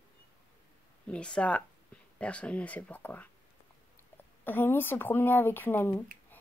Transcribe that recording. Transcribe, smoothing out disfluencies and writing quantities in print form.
Mais ça, personne ne sait pourquoi. Rémi se promenait avec une amie.